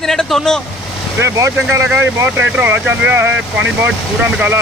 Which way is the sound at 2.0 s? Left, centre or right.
Right.